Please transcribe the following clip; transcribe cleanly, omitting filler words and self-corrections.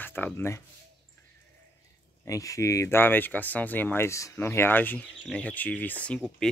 Né? A gente dá a medicação, os animais não reagem, né? Já tive 5 P.